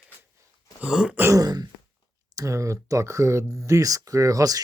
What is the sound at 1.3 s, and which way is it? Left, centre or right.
Throat clearing, right.